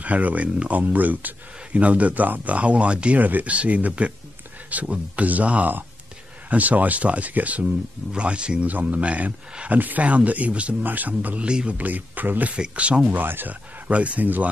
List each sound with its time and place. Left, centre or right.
0.0 s speech: right
8.6 s speech: right
11.4 s speech: centre
11.8 s speech: right
12.5 s speech: right
13.1 s speech: right
13.8 s speech: right